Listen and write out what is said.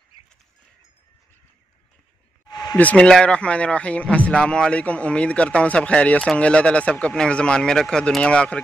बिस्मिल्लाहिर्रहमानिर्रहीम। अस्सलाम वालेकुम। उम्मीद करता हूँ सब खैरियत से होंगे। अल्लाह ताला सबको अपने ज़मान में रखा, दुनिया व आखिरत।